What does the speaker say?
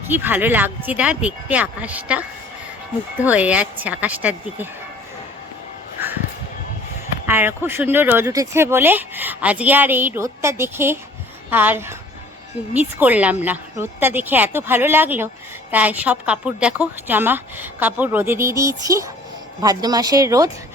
কি ভালো লাগছে না দেখতে আকাশটা, মুগ্ধ হয়ে যাচ্ছে আকাশটার দিকে। আর খুব সুন্দর রোদ উঠেছে বলে আজকে আর এই রোদটা দেখে আর মিস করলাম না। রোদটা দেখে এত ভালো লাগলো, তাই সব কাপড় দেখো, জামা কাপড় রোদে দিয়ে দিয়েছি। ভাদ্র মাসের রোদ।